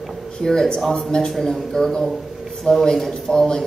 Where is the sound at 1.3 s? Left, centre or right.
Centre.